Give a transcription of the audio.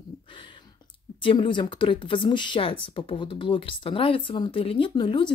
Тем людям, которые возмущаются по поводу блогерства, нравится вам это или нет, но люди